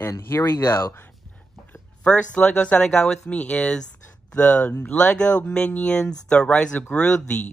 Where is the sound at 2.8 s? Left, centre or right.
Centre.